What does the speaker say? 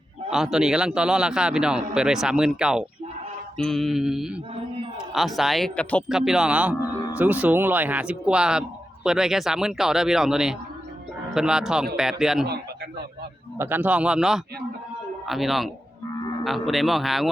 เอาตัวนี้กำลังต่อรองราคาพี่น้อง เปิดไว้ 39,000 เอาสายกระทบครับพี่น้อง เอาสูงสูง 150 กว่าครับ เปิดไว้แค่ 39,000 เด้อพี่น้องตัวนี้ เพิ่นว่าท้อง 8 เดือน ประกันท้องพร้อมเนาะ เอาพี่น้อง เอาผู้ใดมองหางัว